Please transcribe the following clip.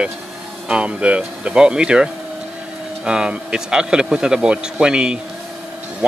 The voltmeter, it's actually putting at about 21.